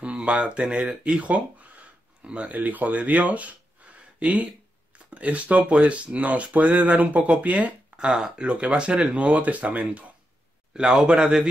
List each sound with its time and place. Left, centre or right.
0.0 s a sound: right
0.6 s speech: right
4.9 s speech: right
10.7 s speech: centre